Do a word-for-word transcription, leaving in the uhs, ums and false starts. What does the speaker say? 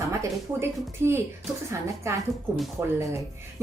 ามารถจะไปพูดได้ทุกที่ทุกสถานการณ์ทุกกลุ่มคนเลย